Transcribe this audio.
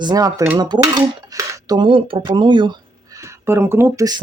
Зняти напругу, тому пропоную перемкнутись.